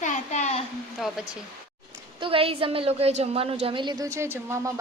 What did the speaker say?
તો પછી તો ગાઈઝ, અમે લોકોએ જમવાનું જમી લીધું છે. જમવામાં.